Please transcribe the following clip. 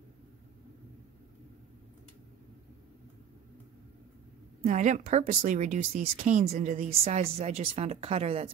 Now, I didn't purposely reduce these canes into these sizes. I just found a cutter that's